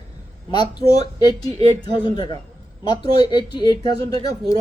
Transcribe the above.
মাত্র 88,000 টাকা, মাত্র 88,000 টাকা। ফোর।